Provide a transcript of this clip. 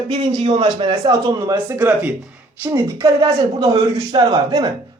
Birinci iyonlaşma enerjisi, atom numarası, grafiği. Şimdi dikkat ederseniz burada hörgüçler var, değil mi?